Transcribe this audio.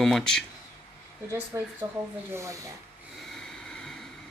Much. You just wait the whole video like that.